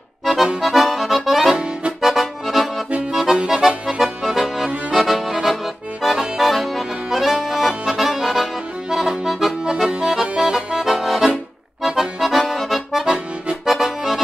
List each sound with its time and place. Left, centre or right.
0.2 s accordion: centre
1.5 s accordion: right
2.0 s accordion: centre
3.3 s accordion: right
4.9 s music: centre
6.1 s accordion: centre
10.2 s accordion: right
10.5 s accordion: centre
13.0 s accordion: right
13.7 s accordion: centre